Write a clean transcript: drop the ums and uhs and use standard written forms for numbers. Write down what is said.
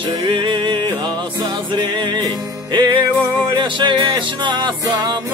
Живи, но созрей, и будешь вечно со мной.